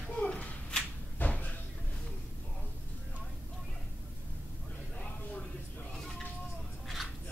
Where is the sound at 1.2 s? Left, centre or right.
Left.